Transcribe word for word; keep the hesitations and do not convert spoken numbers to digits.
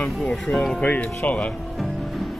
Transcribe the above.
跟我说我可以上来。